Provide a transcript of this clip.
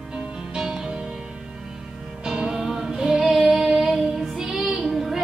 Amazing.